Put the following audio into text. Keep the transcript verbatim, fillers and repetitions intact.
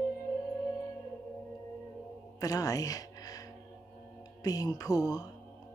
But I, being poor,